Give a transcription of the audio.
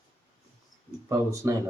पाऊस नाही.